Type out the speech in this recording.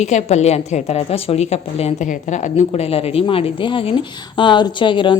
ಚೌಳಿಕಾಯಿ ಪಲ್ಯ ಅಂತ ಹೇಳ್ತಾರೆ ಅಥವಾ ಚೌಳಿಕಾಯಿ ಪಲ್ಯ ಅಂತ ಹೇಳ್ತಾರೆ, ಅದನ್ನು ಕೂಡ ಎಲ್ಲ ರೆಡಿ ಮಾಡಿದ್ದೆ. ಹಾಗೆಯೇ ರುಚಿಯಾಗಿರೋ.